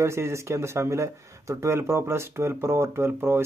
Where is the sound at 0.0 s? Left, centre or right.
Right.